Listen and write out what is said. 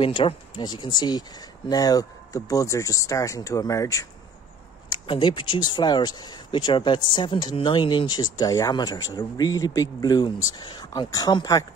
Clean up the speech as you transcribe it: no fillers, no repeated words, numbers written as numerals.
Winter. As you can see now, the buds are just starting to emerge, and they produce flowers which are about 7 to 9 inches diameter, so they're really big blooms on compact.